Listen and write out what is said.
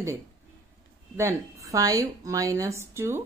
Then 5 minus 2.